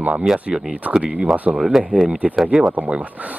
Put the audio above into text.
見やすいように作りますのでね、見ていただければと思います。